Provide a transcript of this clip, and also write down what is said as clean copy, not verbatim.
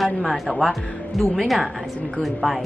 มาแต่ว่าดูไม่หนาจนเกินไป